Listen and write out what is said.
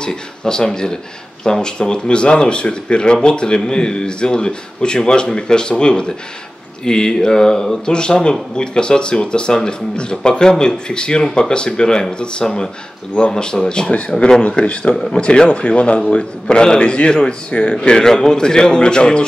На самом деле, потому что вот мы заново все это переработали, мы сделали очень важные, мне кажется, выводы. И то же самое будет касаться и вот остальных материалов. Пока мы фиксируем, пока собираем. Вот это самая главная наша задача. Ну, то есть огромное количество материалов, его надо будет проанализировать, переработать, опубликовать.